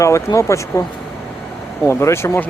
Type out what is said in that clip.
Нажали кнопочку. О, до речі, можна.